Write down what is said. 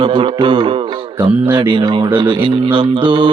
ಪುಟ್ಟು, ಕನ್ನಡಿ ನೋಡಲು ಇನ್ನೊಂದು.